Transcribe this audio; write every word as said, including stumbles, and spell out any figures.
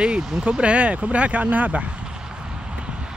من كبرها كبرها كأنها بحر.